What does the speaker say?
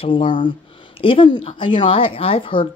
To learn. Even, you know, I've heard